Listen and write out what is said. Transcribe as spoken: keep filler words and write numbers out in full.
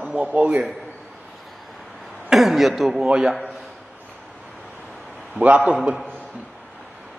Berapa orang? Dia tu pun royak. Beratus lebih.